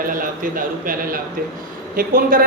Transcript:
लावते, दारू प्यायला लावते. हे कोण करायला?